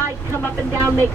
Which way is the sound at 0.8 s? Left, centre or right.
Right.